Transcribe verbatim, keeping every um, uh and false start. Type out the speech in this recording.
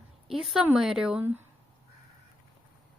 І Самеріон.